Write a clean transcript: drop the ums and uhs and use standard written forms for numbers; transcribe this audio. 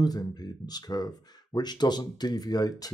Impedance curve, which doesn't deviate